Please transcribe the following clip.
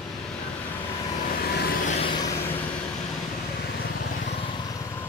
(no speech)